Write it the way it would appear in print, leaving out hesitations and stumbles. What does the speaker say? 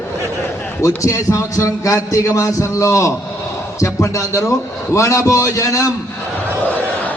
వచ్చే సంవత్సరం కార్తీక మాసంలో చెప్పండి అందరూ, వనభోజనం.